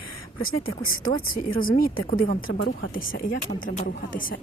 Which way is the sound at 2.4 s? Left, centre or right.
Left.